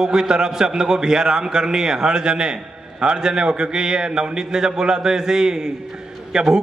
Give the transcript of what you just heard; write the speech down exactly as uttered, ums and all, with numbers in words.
की तरफ से अपने को भिया राम करनी है हर जने हर जने को, क्योंकि ये नवनीत ने जब बोला तो ऐसे ही क्या भूख।